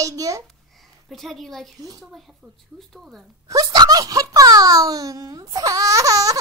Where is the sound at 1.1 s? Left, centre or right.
Centre.